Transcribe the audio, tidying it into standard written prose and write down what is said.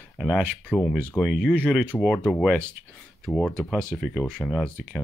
An ash plume is going usually toward the west, toward the Pacific Ocean, as you can